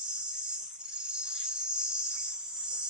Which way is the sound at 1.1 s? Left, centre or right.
Right.